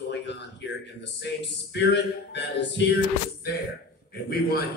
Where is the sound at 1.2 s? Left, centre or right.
Left.